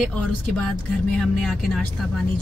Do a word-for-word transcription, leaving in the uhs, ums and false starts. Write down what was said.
और उसके बाद घर में हमने आके नाश्ता पानी।